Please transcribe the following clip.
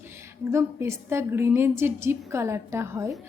একদম পেস্তা গ্রিনের যে ডিপ কালারটা হয়।